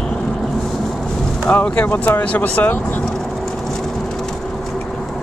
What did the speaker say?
Oh, okay, what's up? What's up?